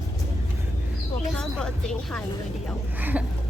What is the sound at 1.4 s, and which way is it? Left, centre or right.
Speech, centre.